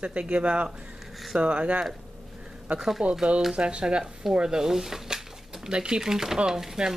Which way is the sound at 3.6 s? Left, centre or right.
Right.